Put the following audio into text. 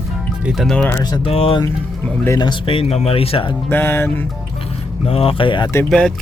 Tita Nora Arsadon, Ma'am Lane ng Spain, Ma'am Marisa Agdan, no, kay Ate Beth,